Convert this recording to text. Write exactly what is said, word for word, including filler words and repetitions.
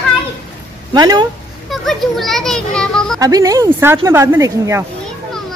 मनु झूला देखना है मम्मा। अभी नहीं, साथ में बाद में देखेंगे आप।